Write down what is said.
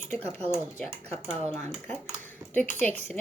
Üstü kapalı olacak. Kapağı olan bir kap. Dökeceksiniz.